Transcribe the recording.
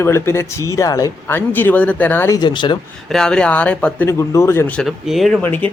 വെളുപ്പിനെ ചീരാളയും 5:20 തെനാലി ജംഗ്ഷനും രാവിലെ 6:10 ഗുണ്ടൂർ ജംഗ്ഷനും 7 മണിക്ക്.